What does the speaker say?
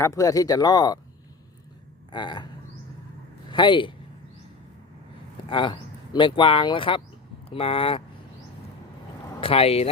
ครับเพื่อที่จะล่อ ให้ แมงกวางนะครับ มา ไข่นะ